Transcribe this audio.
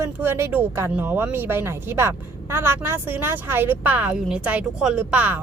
พื่อนๆได้ดูกันเนาะว่ามีใบไหนที่แบบน่ารักน่าซื้อน่าใช้หรือเปล่าอยู่ในใจทุกคนหรือเปล่า